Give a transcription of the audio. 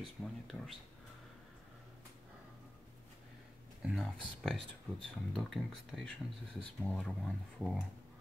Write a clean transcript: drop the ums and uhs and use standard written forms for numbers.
Monitors. Enough space to put some docking stations. This is a smaller one for